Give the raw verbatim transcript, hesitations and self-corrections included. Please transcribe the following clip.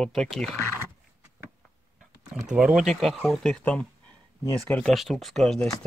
Вот таких отворотиках, вот их там несколько штук с каждой стороны.